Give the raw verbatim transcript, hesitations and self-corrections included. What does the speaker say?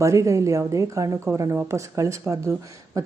ಬರಿಗೈಯಲ್ಲಿ ಯಾವುದೇ ಕಾರಣಕ್ಕೂ ಅವರನ್ನು ವಾಪಸ್ ಕಳಿಸಬಾರ್ದು. ಮತ್ತು.